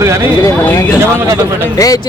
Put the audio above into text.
కానీ. ఏ.